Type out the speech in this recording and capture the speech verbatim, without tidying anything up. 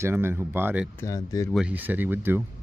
Gentleman who bought it uh, did what he said he would do.